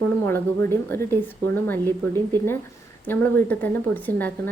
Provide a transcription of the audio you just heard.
മുളക് പൊടിയും 1 ടീസ്പൂണ് മല്ലിപ്പൊടിയും പിന്നെ നമ്മൾ വീട്ടിൽ തന്നെ പൊടിച്ചുണ്ടാക്കുന്ന.